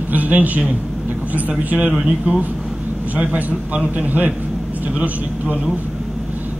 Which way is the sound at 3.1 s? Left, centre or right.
Right.